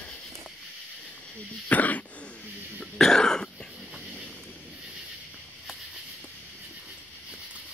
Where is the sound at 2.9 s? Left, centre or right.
Centre.